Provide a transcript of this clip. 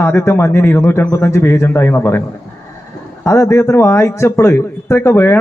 ആദ്യത്തെ മഞ്ഞിന് 285 പേജ് ഉണ്ടായി എന്നാണ് പറയുന്നത്. അത് അദ്ദേഹത്തിന് വായിച്ചപ്പോൾ ഇത്രയൊക്കെ വേണം.